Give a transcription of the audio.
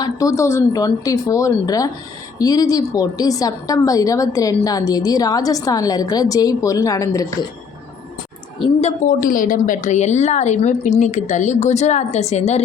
2024ன்ற இறுதிப் போட்டி செப்டம்பர் 22ஆம் தேதி ராஜஸ்தானில் இருக்கிற ஜெய்ப்பூரில் நடந்திருக்கு. இந்த போட்டியில் இடம்பெற்ற எல்லாரையுமே பின்னுக்கு தள்ளி குஜராத்தை சேர்ந்த.